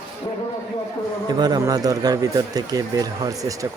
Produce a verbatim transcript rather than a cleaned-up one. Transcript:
এবার আমরা দরগার ভিতর থেকে বের হওয়ার চেষ্টা।